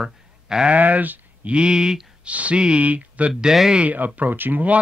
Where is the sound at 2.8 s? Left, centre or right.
Right.